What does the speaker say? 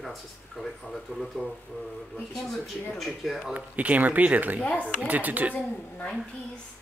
Se setkali, ale tohleto 2003 určitě, ale He came repeatedly. Yes, he was in 90s.